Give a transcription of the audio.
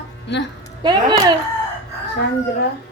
Na. Kaya nga. Sandra.